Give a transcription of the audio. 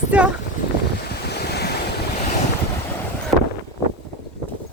Все.